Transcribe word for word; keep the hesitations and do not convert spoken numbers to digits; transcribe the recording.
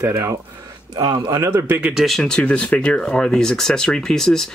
That out. Um, another big addition to this figure are these accessory pieces.